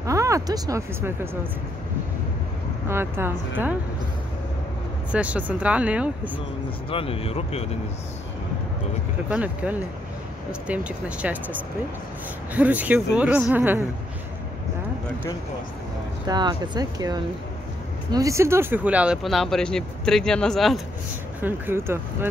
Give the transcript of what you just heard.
А, точно офіс Microsoft. А, там, так? Це що, центральний офіс? Ну, не центральний, в Європі один із великих. Прикольно в Кьольні. Ось Тимчик, на щастя, спить. Ручки вгору. Так. Да, Кьольн класний. Так, а це Кьольн. Ми в Дюссельдорфі гуляли по набережній 3 дні назад. Круто.